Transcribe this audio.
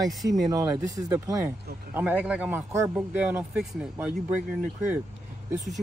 Might see me and all that. This is the plan. Okay. I'm gonna act like my car broke down. I'm fixing it while you breaking in the crib. This what you.